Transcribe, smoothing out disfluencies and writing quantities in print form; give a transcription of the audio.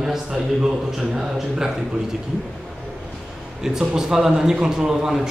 Miasta i jego otoczenia, a raczej brak tej polityki, co pozwala na niekontrolowany